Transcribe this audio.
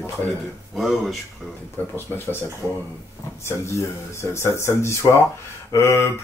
Entre les deux. Ouais, je suis prêt. Ouais. T'es prêt pour ce match face à Croix samedi soir.